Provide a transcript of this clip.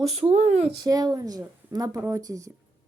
Условия челленджа на протязі.